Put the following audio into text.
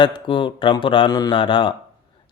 భారత్కు ట్రంప్ రానున్నారా?